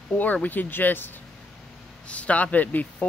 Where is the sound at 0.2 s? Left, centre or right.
Left.